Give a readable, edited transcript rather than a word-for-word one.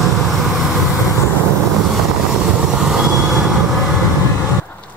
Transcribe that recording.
(no speech)